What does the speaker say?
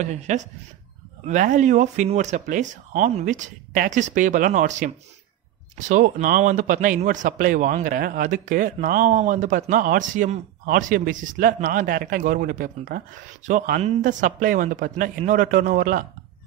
Value of inward supplies on which tax is payable on RCM. So நான் வந்து பார்த்தீங்கன்னா inward supply வாங்குறேன். அதுக்கு நான் வந்து பார்த்தீங்கன்னா ஆர்சிஎம் பேசிஸில் நான் டேரெக்டாக கவர்மெண்ட்டு பே பண்ணுறேன். ஸோ அந்த சப்ளை வந்து பார்த்தீங்கன்னா என்னோடய டேர்ன் ஓவரில்.